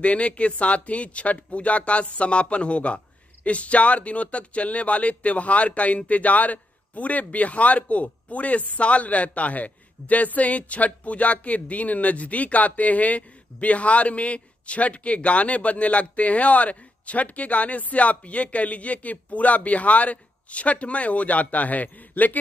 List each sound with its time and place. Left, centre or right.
0.0 s speech: left